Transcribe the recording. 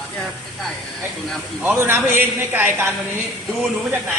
เนี่ยครับใกล้ๆตัวน้ำ อ๋อดูน้ำพระอินทร์ไม่ไกลกันวันนี้ ดูหนูมาจากไหน